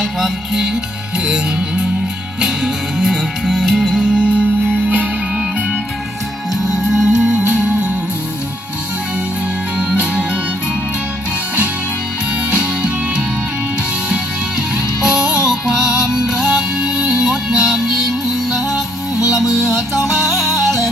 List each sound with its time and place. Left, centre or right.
0.2 s music: centre; by 4.4 s right
6.5 s music: centre
9.7 s music: right
12.5 s music: right
15.0 s music: centre